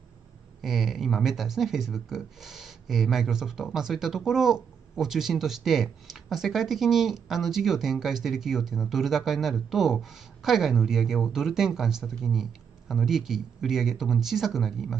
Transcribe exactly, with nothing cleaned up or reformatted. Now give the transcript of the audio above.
えー、今メタですね、Facebook、えー、マイクロソフト、まあ、そういったところを中心として、まあ、世界的にあの事業を展開している企業っていうのはドル高になると、海外の売上をドル転換したときに、あの利益、売上ともに小さくなりま